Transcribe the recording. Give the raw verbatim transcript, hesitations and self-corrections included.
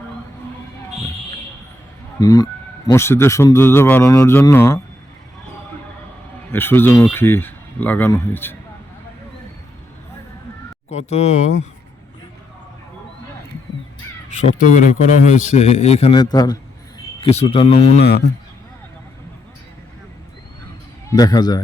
মসজিদের সৌন্দর্য বাড়ানোর জন্য এই সূর্যমুখী লাগানো হয়েছে। কত শক্ত করে করা হয়েছে, এখানে তার কিছুটা নমুনা দেখা যায়।